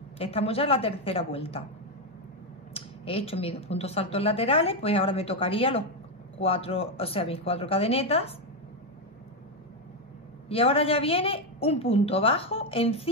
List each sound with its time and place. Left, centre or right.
0.2 s speech: left
2.7 s speech: left
10.5 s speech: left